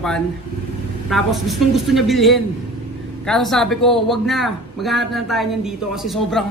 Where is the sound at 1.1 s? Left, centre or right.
Centre.